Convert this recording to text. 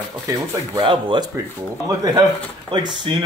Okay, it looks like gravel. That's pretty cool. Look, they have scenery.